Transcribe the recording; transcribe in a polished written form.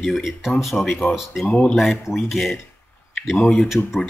A thumbs up, because the more like we get, the more YouTube